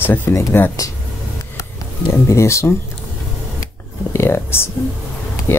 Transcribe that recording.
Something like that. Ndiyambireso. Yes.